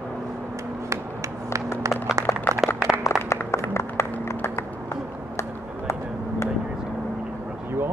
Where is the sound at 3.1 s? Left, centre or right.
Centre.